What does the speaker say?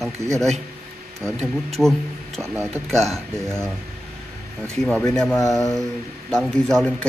Đăng ký ở đây và ấn thêm nút chuông, chọn là tất cả để khi mà bên em đăng video lên kênh.